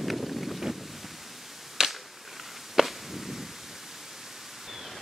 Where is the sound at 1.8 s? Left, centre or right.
Centre.